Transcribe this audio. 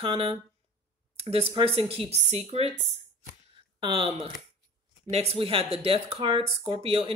Arcana. This person keeps secrets. Next, we had the Death card, Scorpio.